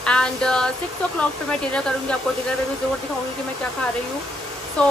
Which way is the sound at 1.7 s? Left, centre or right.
Centre.